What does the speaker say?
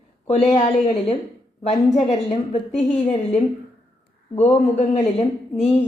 കൊലയാളികളിലും വഞ്ചകരിലും വൃത്തിഹീനരിലും ഗോമുഖങ്ങളിലും നീ.